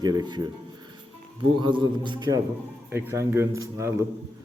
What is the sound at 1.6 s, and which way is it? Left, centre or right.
Speech, centre.